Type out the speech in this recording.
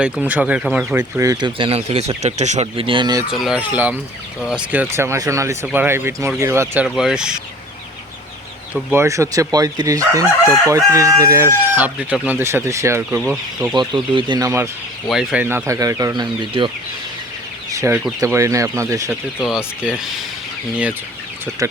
আলাইকুম, শখের খামার ফরিদপুর ইউটিউব চ্যানেল থেকে ছোট্ট একটা শর্ট ভিডিও নিয়ে চলে আসলাম। তো আজকে হচ্ছে আমার সোনালী সুপার হাইব্রিড মুরগির বাচ্চার বয়স হচ্ছে 35 দিন। তো 35 দিনের আপডেট আপনাদের সাথে শেয়ার করব। তো গত 2 দিন আমার ওয়াইফাই না থাকার কারণে আমি ভিডিও শেয়ার করতে পারি নাই আপনাদের সাথে। তো আজকে নিয়ে ছোট্ট।